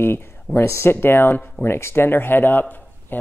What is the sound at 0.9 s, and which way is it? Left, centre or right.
Speech, left.